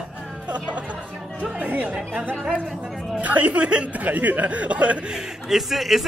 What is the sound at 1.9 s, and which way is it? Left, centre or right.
Speech, right.